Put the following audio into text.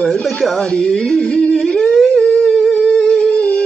Beccari.